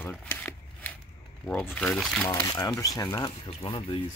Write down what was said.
World's Greatest Mom. I understand that because one of these